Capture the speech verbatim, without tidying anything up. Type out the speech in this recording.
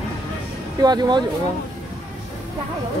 地瓜九毛九吗？